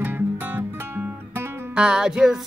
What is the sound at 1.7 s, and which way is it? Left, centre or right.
Music, centre.